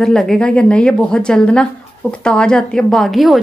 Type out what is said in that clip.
लगेगा या नहीं, ये बहुत जल्द ना उकता जाती है, बागी हो।